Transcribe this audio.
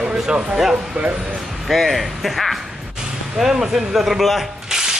Besok. Ya. Oke. Mesin sudah terbelah.